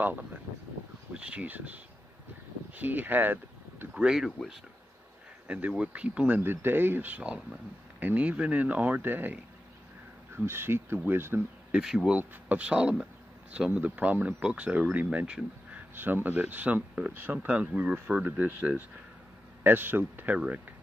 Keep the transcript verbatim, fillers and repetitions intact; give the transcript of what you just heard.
Solomon was Jesus. He had the greater wisdom. And there were people in the day of Solomon, and even in our day, who seek the wisdom, if you will, of Solomon. Some of the prominent books I already mentioned. Some of the some uh, sometimes we refer to this as esoteric.